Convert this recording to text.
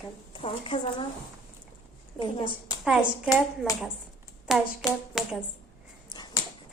Tamam, kazanan. Bir, iki, üç. Taş, kağıt, makas. Taş, kağıt, makas.